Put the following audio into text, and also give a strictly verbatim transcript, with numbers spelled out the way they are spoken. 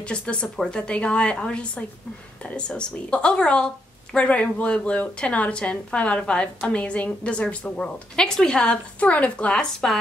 Just the support that they got, I was just like, that is so sweet. But overall, Red, White, and Royal Blue, ten out of ten, five out of five, amazing, deserves the world. Next we have Throne of Glass by